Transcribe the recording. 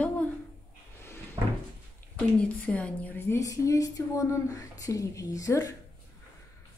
Кондиционер здесь есть, вон он, телевизор.